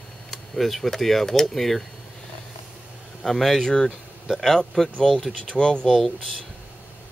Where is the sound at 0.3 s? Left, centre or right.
Centre.